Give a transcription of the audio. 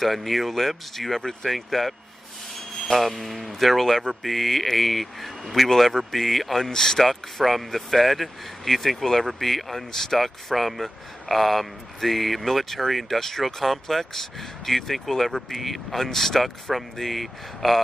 Neolibs? Do you ever think that there will ever be we will ever be unstuck from the Fed? Do you think we'll ever be unstuck from the military-industrial complex? Do you think we'll ever be unstuck from the